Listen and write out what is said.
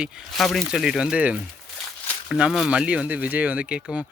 அப்படின்னு சொல்லிட்டு வந்து நம்ம மல்லி வந்து விஜய் வந்து கேட்கவும்.